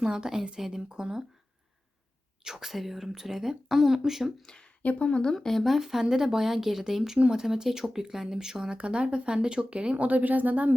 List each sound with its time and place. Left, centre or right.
0.0 s speech: right
2.4 s speech: centre
4.4 s a woman's voice: centre
4.8 s speech: left
5.3 s speech: centre
5.7 s speech: centre
8.7 s speech: right